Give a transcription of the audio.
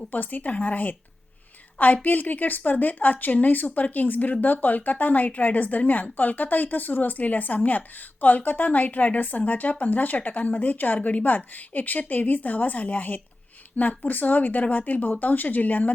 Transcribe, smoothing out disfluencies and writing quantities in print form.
उपस्थित राहणार आहेत. IPL cricket स्पर्धेत आज चेन्नई सुपर किंग्ज विरुद्ध कोलकाता नाईट रायडर्स दरम्यान कोलकाता इथं सुरू असलेल्या सामन्यात कोलकाता नाईट रायडर्स संघाच्या 15 षटकांमध्ये 4 गडी बाद 123 धावा झाल्या आहेत. नागपूरसह विदर्भातील बहुतांश जिल्ह्यांमध्ये.